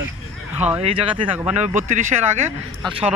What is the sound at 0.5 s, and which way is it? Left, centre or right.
Speech, centre.